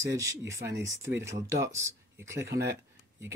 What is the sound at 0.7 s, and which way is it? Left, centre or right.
Speech, right.